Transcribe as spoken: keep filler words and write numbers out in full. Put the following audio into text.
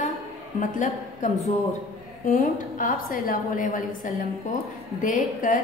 मतलब कमज़ोर। ऊँट आप सल्लल्लाहु अलैहि वसल्लम को देखकर।